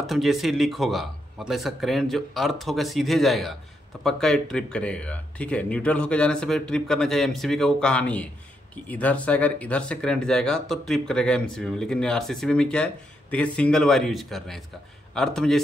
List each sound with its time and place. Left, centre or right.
0.0 s speech: centre